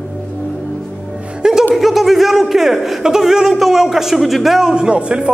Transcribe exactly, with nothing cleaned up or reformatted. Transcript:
Então o que que eu estou vivendo o quê? Eu estou vivendo então é um castigo de Deus? Não, se ele falou